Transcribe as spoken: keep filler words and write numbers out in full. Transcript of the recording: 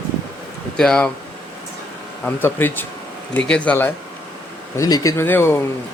त्या आमचा fridge leakage झाला आहे, म्हणजे लिकेज म्हणजे.